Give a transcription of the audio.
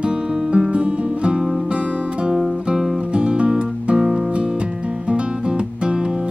(no speech)